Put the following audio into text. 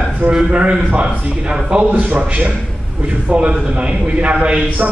Through varying types. So you could have a folder structure, which would follow the domain, or you could have a